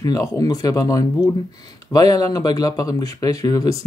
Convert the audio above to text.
Auch ungefähr bei 9 Buden. War ja lange bei Gladbach im Gespräch, wie wir wissen.